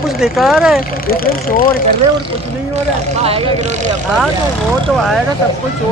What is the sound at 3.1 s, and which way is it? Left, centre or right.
Speech, centre.